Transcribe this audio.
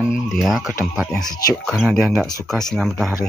Dia ke tempat yang sejuk karena dia tidak suka sinar matahari.